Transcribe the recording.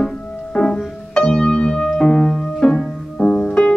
(no speech)